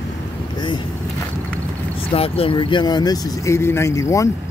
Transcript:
Okay. Stock number again on this is 8091.